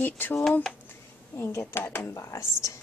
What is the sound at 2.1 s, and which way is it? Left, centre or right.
Speech, left.